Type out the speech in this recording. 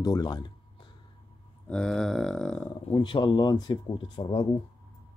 دول العالم. وان شاء الله نسيبكم تتفرجوا.